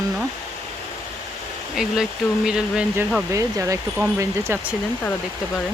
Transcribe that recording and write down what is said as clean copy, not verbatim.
এগুলো একটু মিডল রেঞ্জের হবে, যারা একটু কম রেঞ্জে চাচ্ছিলেন তারা দেখতে পারেন।